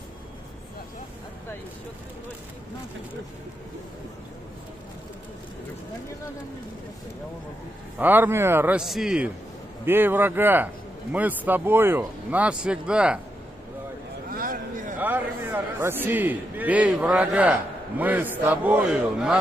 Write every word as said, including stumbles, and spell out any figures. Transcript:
Армия России, бей врага, мы с тобою навсегда. Армия России, бей врага, мы с тобою навсегда.